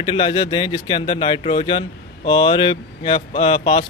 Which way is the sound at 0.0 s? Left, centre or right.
Left.